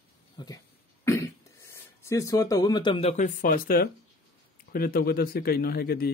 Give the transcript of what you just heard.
ꯑꯣꯀꯦ, ꯁꯤ ꯁꯣ ꯇꯧꯕ ꯃꯇꯝꯗ ꯑꯩꯈꯣꯏ ꯐꯥꯔꯁꯇ ꯑꯩꯈꯣꯏꯅ ꯇꯧꯒꯗꯕꯁꯤ ꯀꯩꯅꯣ ꯍꯥꯏꯔꯒꯗꯤ,